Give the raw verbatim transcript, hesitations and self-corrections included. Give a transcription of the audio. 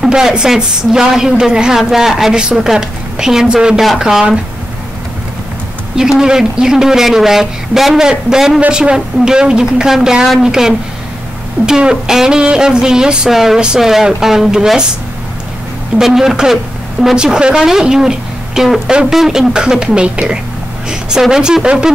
But since Yahoo doesn't have that, I just look up panzoid dot com. You can either you can do it anyway. Then what then what you want to do, you can come down, you can do any of these. So let's say I want to do this. Then you would click, once you click on it, you would do open in Clip Maker. So once you open